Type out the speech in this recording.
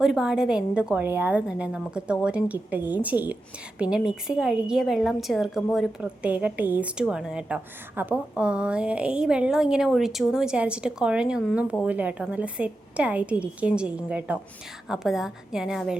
ഒരുപാട് വെന്ത് കുഴയാതെ തന്നെ നമുക്ക് തോരൻ കിട്ടുകയും ചെയ്യും. പിന്നെ മിക്സി കഴുകിയ വെള്ളം ചേർക്കുമ്പോൾ ഒരു പ്രത്യേക ടേസ്റ്റുമാണ് കേട്ടോ. അപ്പോൾ ഈ വെള്ളം ഇങ്ങനെ ഒഴിച്ചു എന്ന് വിചാരിച്ചിട്ട് കുഴഞ്ഞൊന്നും പോവില്ല കേട്ടോ, നല്ല സെറ്റായിട്ടിരിക്കുകയും ചെയ്യും കേട്ടോ. അപ്പോൾ ദാ ഞാൻ ആ വെള്ളം.